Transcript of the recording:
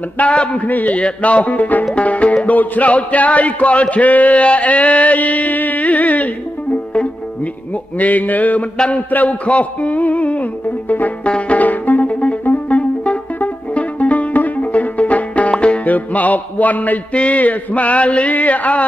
ដណ្ដើមគ្នាដោះដូចស្រោចចាយកលឈើអេងងេងើមិនដឹងត្រូវខុសទើបមកវ័ននៃទាស្មាលា។